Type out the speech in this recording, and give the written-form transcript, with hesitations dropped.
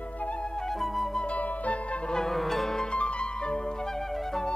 (no speech)